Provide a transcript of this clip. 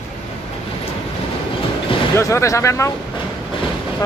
Yo suratnya sampean mau.